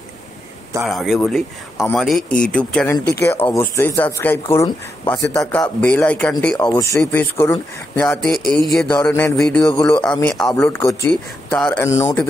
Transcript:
তার আগে বলি, আমার এই ইউটিউব চ্যানেলটিকে অবশ্যই সাবস্ক্রাইব করুন, পাশে থাকা বেল আইকনটি অবশ্যই প্রেস করুন, যাতে এই যে ধরনের ভিডিওগুলো আমি আপলোড করছি তার নোটিফিকেশন।